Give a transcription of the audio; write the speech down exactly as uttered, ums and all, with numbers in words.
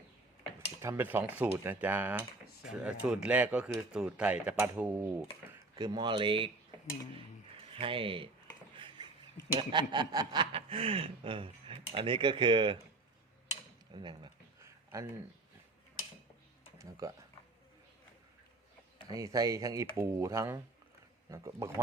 ทำเป็นสองสูตรนะจ๊ะ สูตรแรกก็คือสูตรใส่แต่ปลาทู คือหม้อเล็ก ให้ เอออันนี้ก็คืออันหนึ่งนะอันแล้วก็นี่ใส่ทั้งอีปูทั้งแล้วก็บักหอย